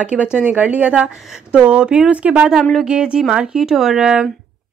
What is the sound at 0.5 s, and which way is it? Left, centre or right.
A woman's voice, right.